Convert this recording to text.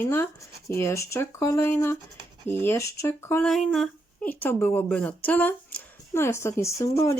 Jeszcze kolejna, jeszcze kolejna i to byłoby na tyle. No i ostatni symbolik.